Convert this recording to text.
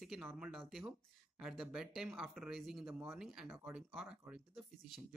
कि normal डालते हो, at the bed time, after rising in the morning and according to the physician. जो।